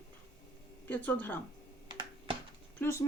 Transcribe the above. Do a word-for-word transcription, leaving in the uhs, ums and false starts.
п'ятсот грам. Плюс.